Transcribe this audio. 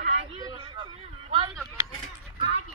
Wait a minute.